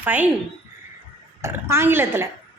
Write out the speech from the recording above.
Fine. ஆங்கிலத்தில்.